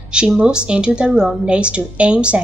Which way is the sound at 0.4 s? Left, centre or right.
Right.